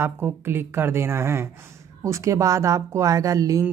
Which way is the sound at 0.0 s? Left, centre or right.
Right.